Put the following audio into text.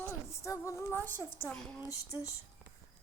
Da bunu Minecraft'tan bulmuştur.